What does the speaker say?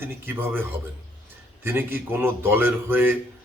তিনি কিভাবে হবেন? তিনি কি কোনো দলের হয়ে?